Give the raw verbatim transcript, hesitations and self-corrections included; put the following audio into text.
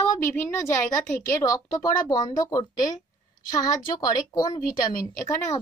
বিভিন্ন জায়গা থেকে রক্ত পড়া বন্ধ করতে সাহায্য করে কোন ভিটামিন? এখানে হবে।